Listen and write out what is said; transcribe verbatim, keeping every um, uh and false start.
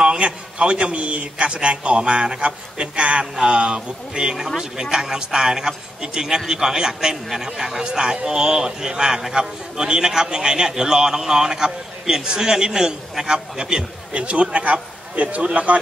องๆเนี่ยเขาจะมีการแสดงต่อมานะครับ เป็นการเอ่อเพลงนะครับรู้สึกเป็นกลางน้ำสไตล์นะครับ จริงๆนะพิธีกรก็อยากเต้นเหมือนกันนะครับกลางน้ำสไตล์โอ้เท่มากนะครับ ตัวนี้นะครับยังไงเนี่ยเดี๋ยวรอน้องๆนะครับ เปลี่ยนเสื้อนิดนึงนะครับ เดี๋ยวเปลี่ยนเปลี่ยนชุดนะครับ เปลี่ยนชุดแล้วก็